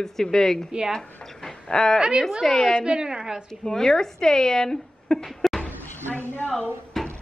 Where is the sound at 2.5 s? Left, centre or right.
Centre.